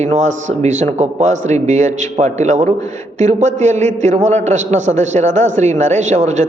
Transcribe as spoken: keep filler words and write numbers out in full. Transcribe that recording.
Srinivas ಬೀಸನಕೊಪ್ಪ, Shri B H Patil ಅವರು ತಿರುಪತಿಯಲ್ಲಿ ತಿರುಮಲ ಟ್ರಸ್ಟ್ನ ಸದಸ್ಯರಾದ ಶ್ರೀ ನರೇಶ್ ಅವರ ಜೊತೆ.